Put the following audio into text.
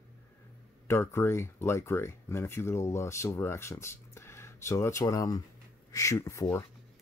Dark gray, light gray, and then a few little silver accents. So that's what I'm shooting for.